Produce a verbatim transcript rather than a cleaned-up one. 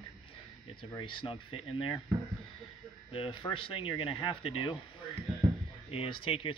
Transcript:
It's a very snug fit in there. The first thing you're gonna have to do is take your